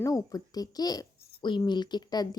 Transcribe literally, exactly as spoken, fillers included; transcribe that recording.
উপর থেকে ওই মিল্ক কেকটা।